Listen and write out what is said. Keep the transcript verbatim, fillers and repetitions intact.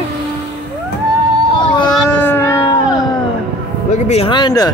Wow. Look at behind us.